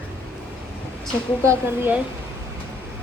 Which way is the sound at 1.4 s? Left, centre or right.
Centre.